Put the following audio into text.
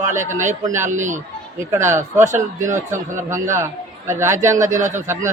వాళ్ళ యొక్క నైపుణ్యాలని ఇక్కడ సోషల్ దినోత్సవం సందర్భంగా మరి రాజ్యాంగ దినోత్సవం.